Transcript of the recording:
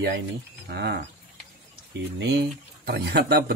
Ya ini. Nah, ini ternyata.